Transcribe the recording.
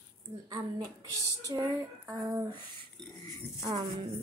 A mixture of